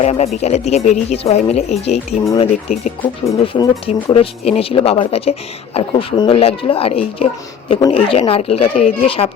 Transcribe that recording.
আমরা বিকালের দিকে বেরিয়েছি সবাই মিলে। এই যে এই থিমগুলো দেখতে দেখতে খুব সুন্দর সুন্দর থিম করে এনেছিল বাবার কাছে, আর খুব সুন্দর লাগছিলো। আর এই যে দেখুন, এই যে নারকেল গাছের এই দিয়ে সাপ।